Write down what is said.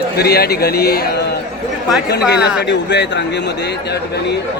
शेतकरी या ठिकाणी टोकन घेण्यासाठी उभे आहेत रांगेमध्ये. त्या ठिकाणी.